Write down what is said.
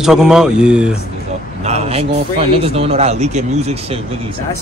Talking about? Yeah. Nah, I ain't going front. Niggas don't know that leaking music shit really.